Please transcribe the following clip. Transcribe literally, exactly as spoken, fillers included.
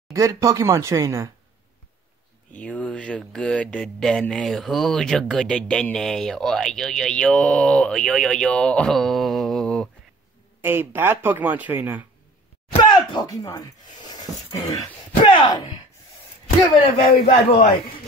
Good Pokemon trainer. You's a good Danny. Who's a good Danny? Oh, yo, yo, yo, yo, yo, yo. A bad Pokemon trainer. Bad Pokemon! Bad! You've been a very bad boy!